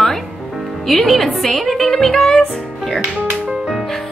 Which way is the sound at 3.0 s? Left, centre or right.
Right.